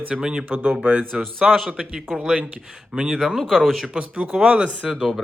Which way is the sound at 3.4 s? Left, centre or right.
Centre.